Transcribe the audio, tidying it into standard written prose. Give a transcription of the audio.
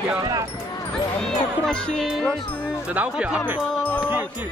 코코라 씨. 자, 나올게요. 앞에. 뒤.